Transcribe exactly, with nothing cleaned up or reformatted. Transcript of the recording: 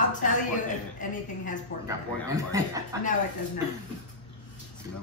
I'll tell you if anything has pork in it. Got pork in it? No, it does not.